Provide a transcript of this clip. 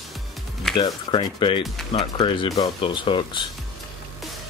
Depth crankbait. Not crazy about those hooks.